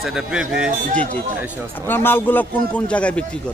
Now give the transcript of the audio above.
এটা পেঁপে। জি জি জি। আপনার মালগুলো কোন কোন জায়গায় বিক্রি করেন?